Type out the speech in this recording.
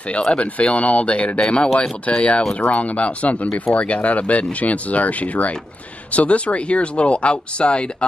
I've been failing all day today. My wife will tell you I was wrong about something before I got out of bed, and chances are she's right. So this right here is a little outside